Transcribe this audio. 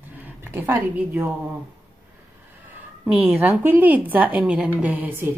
Perché fare i video mi tranquillizza e mi rende serena.